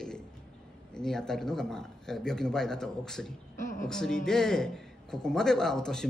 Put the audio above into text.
に当たるのが、病気の場合だとお薬、お薬でここまでは落とし。